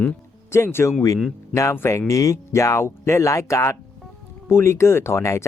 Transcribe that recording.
เจี้ยงเชิงหวิน นามแฝงนี้ยาวและร้ายกาจ ปูลิเกอร์ถอนหายใจ